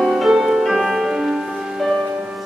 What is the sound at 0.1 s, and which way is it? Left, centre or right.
Music, centre.